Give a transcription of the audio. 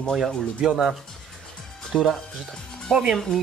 Moja ulubiona, która, że tak powiem, mi